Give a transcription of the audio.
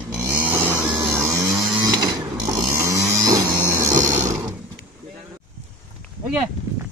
Oke.